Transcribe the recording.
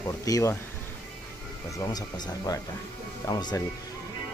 Deportiva. Pues vamos a pasar por acá. Vamos a hacer.